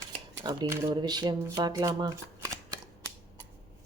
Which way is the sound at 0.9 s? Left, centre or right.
Right.